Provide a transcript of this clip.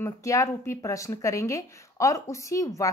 क्या रूपी प्रश्न करेंगे और उसी